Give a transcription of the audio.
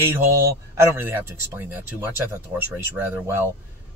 8-hole. I don't really have to explain that too much. I thought the horse raced rather well.